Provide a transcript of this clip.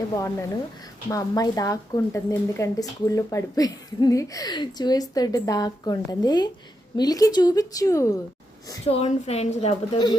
బాగున్నాను. మా అమ్మాయి దాక్కుంటుంది, ఎందుకంటే స్కూల్లో పడిపోయింది, చూస్తుంటే దాక్కుంటుంది. మిల్కీ చూపించు. చూడండి ఫ్రెండ్స్, దెబ్బ.